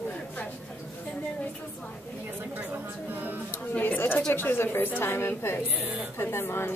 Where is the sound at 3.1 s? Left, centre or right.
Right.